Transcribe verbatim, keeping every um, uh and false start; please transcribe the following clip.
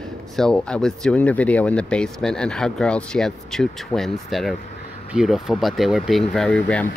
So I was doing the video in the basement, and her girls, she has two twins that are beautiful, but they were being very rambunctious.